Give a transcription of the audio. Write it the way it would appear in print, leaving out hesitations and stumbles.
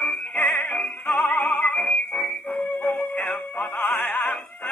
Who cares what I am?